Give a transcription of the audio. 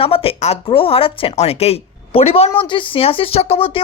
নামাতে আগ্রহ হারাচ্ছেন অনেকেই। পরিবহন মন্ত্রী স্নেহাশিস চক্রবর্তী।